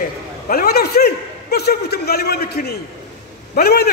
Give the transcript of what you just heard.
Волевой доши! Боши, гуфтам, волевой мекунӣ. Волевой.